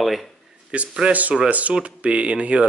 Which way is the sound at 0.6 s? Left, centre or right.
Centre.